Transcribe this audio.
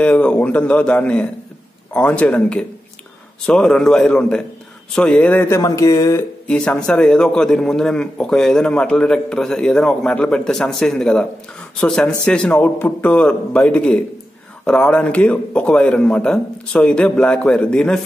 ఉంటుందో దాన్ని ఆన్ చేయడానికి సో రెండు వైర్లు ఉంటాయి. సో ఏదైతే మనకి ఈ సెన్సార్ ఏదో ఒక దీని ముందునే ఒక ఏదైనా మెటల్ డిటెక్టర్ ఏదైనా ఒక మెటల్ పెడితే సెన్స్ చేసింది కదా, సో సెన్స్ చేసిన అవుట్పుట్ బయటికి రావడానికి ఒక వైర్ అనమాట. సో ఇదే బ్లాక్ వైర్, దీన్నే.